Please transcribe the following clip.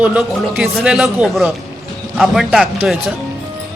ओलं किसलेलं खोबरं आपण टाकतो याच्यात.